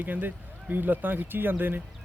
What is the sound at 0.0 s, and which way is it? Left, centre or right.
Speech, right.